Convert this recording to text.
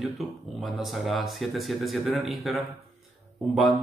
YouTube, Umbanda Sagrada 777 en el Instagram, Umbanda.